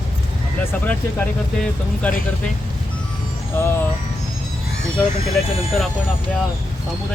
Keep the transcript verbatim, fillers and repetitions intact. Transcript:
आपल्या सम्राटचे कार्यकर्ते, तरुण कार्यकर्ते, अ, वृक्षारोपण केल्याच्या नंतर आपण आपल्या सामुदायिक.